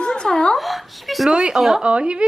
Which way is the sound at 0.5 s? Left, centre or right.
Centre.